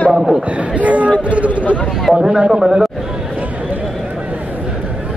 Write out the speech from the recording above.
ବାରକୋଟ ଅଧିନାୟକ ମ୍ୟାନେଜର।